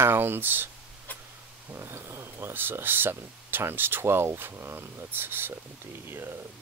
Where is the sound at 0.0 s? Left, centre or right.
Right.